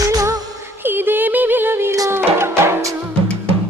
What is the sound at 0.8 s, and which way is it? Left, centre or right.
Music, right.